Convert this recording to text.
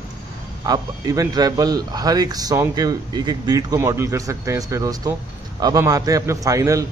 आप even treble हर एक song के एक एक बीट को मॉडल कर सकते हैं इस पर दोस्तों। अब हम आते हैं अपने फाइनल।